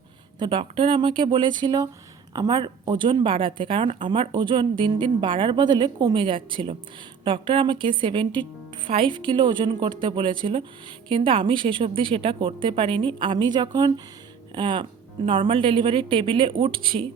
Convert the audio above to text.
তো ডক্টর আমাকে বলেছিল আমার ওজন বাড়াতে, কারণ আমার ওজন দিন দিন বাড়ার বদলে কমে যাচ্ছিল। ডক্টর আমাকে 75 কিলো ওজন করতে বলেছিল, কিন্তু আমি শেষ অবধি সেটা করতে পারিনি। আমি যখন নর্মাল ডেলিভারির টেবিলে উঠছি,